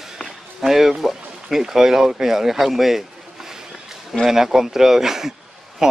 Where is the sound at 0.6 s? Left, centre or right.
Centre.